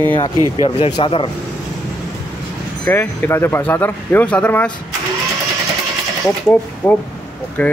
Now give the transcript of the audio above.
Aki biar bisa starter. Oke, kita coba starter. Yuk, starter Mas. Op, op, op. Oke.